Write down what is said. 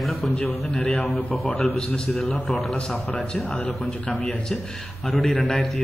கொஞ்சம் வந்து நிறையா அவங்க இப்போ ஹோட்டல் பிஸ்னஸ் இதெல்லாம் டோட்டலாக சஃபர் ஆச்சு, அதில் கொஞ்சம் கம்மியாச்சு. மறுபடியும் 2000.